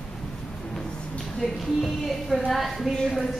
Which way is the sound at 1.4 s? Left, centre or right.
Centre.